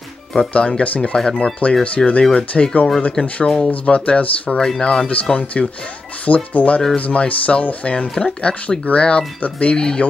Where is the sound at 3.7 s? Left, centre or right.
Left.